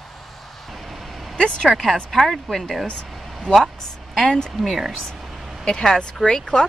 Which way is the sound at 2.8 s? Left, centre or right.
Left.